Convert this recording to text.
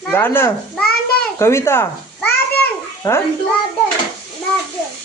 गाणं, कविता. हा.